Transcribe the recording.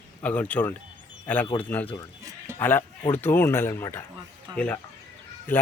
అక్కడ చూడండి ఎలా కొడుతున్నారు చూడండి. అలా కొడుతూ ఉండాలన్నమాట. ఇలా. ఇలా.